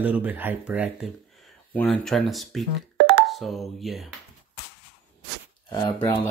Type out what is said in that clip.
A little bit hyperactive when I'm trying to speak. So yeah. Brown.